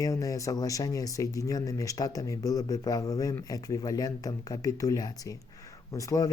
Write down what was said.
Мирное соглашение с Соединенными Штатами было бы правовым эквивалентом капитуляции. Условия.